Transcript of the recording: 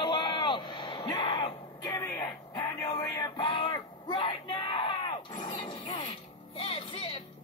World! Now, give me it! Hand over your power right now! As if.